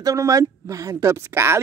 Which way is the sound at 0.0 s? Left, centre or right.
Right.